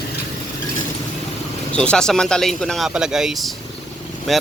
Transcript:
So sasamantalahin ko na nga pala guys.